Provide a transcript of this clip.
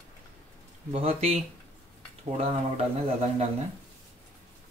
बहुत ही थोड़ा नमक डालना है, ज़्यादा नहीं डालना है।